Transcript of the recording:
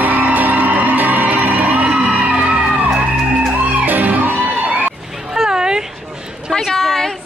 Hello. Hi guys.